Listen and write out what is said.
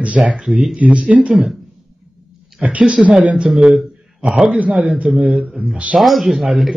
Exactly is intimate? A kiss is not intimate, a hug is not intimate, a massage is not intimate.